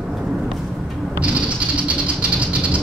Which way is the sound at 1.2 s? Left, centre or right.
Centre.